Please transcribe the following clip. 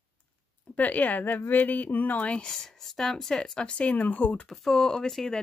But yeah, they're really nice stamp sets. I've seen them hauled before. Obviously, they're